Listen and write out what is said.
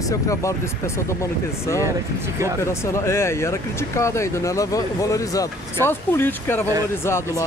O trabalho desse pessoal da manutenção, E era criticado. Do operacional. E era criticado ainda, não era valorizado. Só os políticos eram valorizados lá.